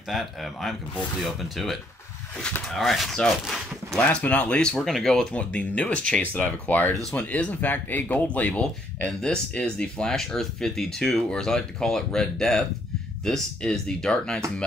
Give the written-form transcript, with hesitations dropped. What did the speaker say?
That I'm completely open to it. All right, so last but not least, we're going to go with the newest chase that I've acquired. This one is, in fact, a gold label, and this is the Flash Earth 52, or as I like to call it, Red Death. This is the Dark Nights.